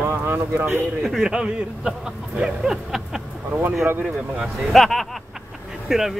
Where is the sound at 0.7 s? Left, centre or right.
Centre.